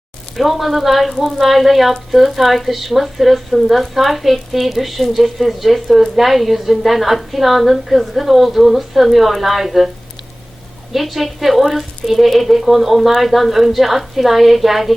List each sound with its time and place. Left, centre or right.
0.3 s speech: centre
10.9 s speech: centre